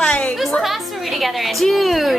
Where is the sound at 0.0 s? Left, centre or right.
Left.